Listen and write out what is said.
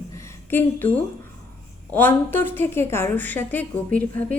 কিন্তু অন্তর থেকে কারোর সাথে গভীরভাবে।